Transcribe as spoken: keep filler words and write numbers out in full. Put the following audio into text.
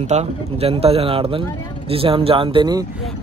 जनता जनता जनार्दन जिसे हम जानते नहीं।